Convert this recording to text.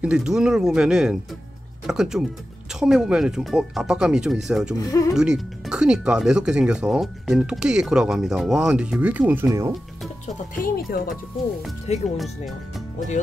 근데 눈을 보면은 약간 좀 처음에 보면은 좀 압박감이 좀 있어요. 좀 눈이 크니까 매섭게 생겨서. 얘는 토끼 게코라고 합니다. 와, 근데 이게 왜 이렇게 온순해요? 그쵸, 다 tame이 되어가지고 되게 온순해요. 어제.